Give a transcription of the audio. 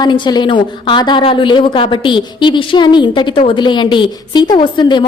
అనుమానించలేను. ఆధారాలు లేవు కాబట్టి ఈ విషయాన్ని ఇంతటితో వదిలేయండి. సీత వస్తుందేమో.